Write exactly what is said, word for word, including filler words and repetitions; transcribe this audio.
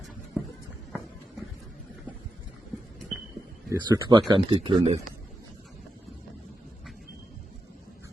ఈ చుట్టుపక్కల అంతా ఇట్లుండేది.